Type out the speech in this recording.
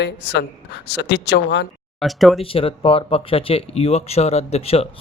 Satish Chavan, Rashtrawadi Sharad Pawar पक्षाचे युवक शहर अध्यक्ष.